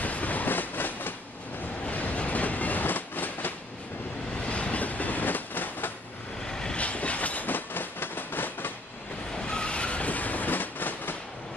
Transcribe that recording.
(no speech)